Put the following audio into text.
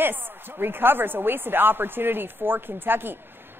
Recovers a wasted opportunity for Kentucky.